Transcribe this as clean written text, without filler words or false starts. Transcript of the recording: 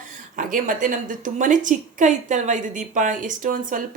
ಹಾಗೆ ಮತ್ತು ನಮ್ಮದು ತುಂಬಾ ಚಿಕ್ಕ ಇತ್ತಲ್ವ ಇದು ದೀಪ, ಎಷ್ಟೋ ಒಂದು ಸ್ವಲ್ಪ.